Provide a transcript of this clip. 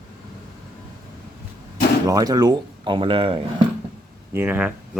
ร้อยทะลุออกมาเลย นี่นะฮะ